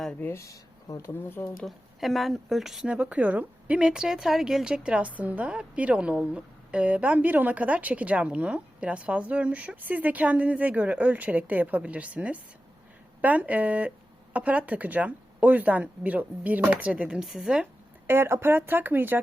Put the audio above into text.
Bir kordonumuz oldu. Hemen ölçüsüne bakıyorum. 1 metre yeterli gelecektir aslında. 1.10 olmuş. Ben 1.10'a kadar çekeceğim bunu. Biraz fazla örmüşüm. Siz de kendinize göre ölçerek de yapabilirsiniz. Ben aparat takacağım. O yüzden 1 metre dedim size. Eğer aparat takmayacak